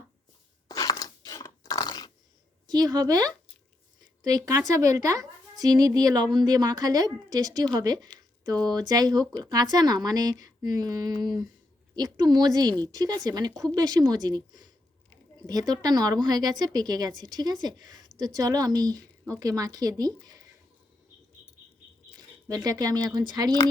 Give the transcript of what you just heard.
কি হবে? তো এই কাঁচা বেলটা চিনি দিয়ে লবণ দিয়ে মাখালে টেস্টি হবে। তো যাই হোক, কাঁচা না মানে একটু মজিনি, ঠিক আছে, মানে খুব বেশি মজিনি, ভেতরটা নরম হয়ে গেছে, পেকে গেছে, ঠিক আছে। তো চলো আমি ওকে মাখিয়ে দিই। বেলটাকে আমি এখন ছাড়িয়ে নিই।